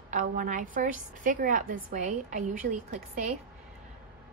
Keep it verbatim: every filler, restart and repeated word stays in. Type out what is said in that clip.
Uh, when I first figure out this way, I usually click save.